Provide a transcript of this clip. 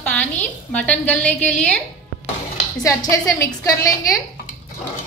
पानी मटन गलने के लिए। इसे अच्छे से मिक्स कर लेंगे।